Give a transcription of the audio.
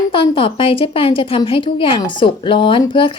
ขั้นตอนต่อไปเจ๊ปานจะทำให้ทุกอย่างสุกร้อนเพื่อ